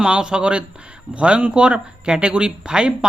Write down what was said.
মহাসাগরে ভয়ঙ্কর ক্যাটেগরি 5।